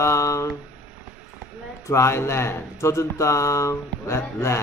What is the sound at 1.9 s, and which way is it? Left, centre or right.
Speech, left.